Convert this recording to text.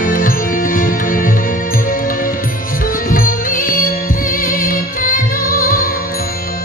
শুধু মিথ্যে কেন?